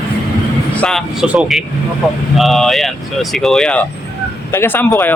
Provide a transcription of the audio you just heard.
Sa Suzuki. Opo. Oh, ayan. So, si Kuya. Oh. Taga saan po kayo?